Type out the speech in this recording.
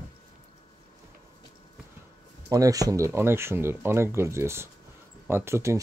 অনেক সুন্দর, অনেক সুন্দর, অনেক গর্জিয়াস, মাত্র 300।